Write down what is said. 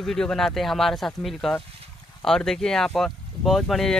Video बनाते हैं हमारे साथ मिलकर। और देखिए यहाँ पर बहुत बढ़िया।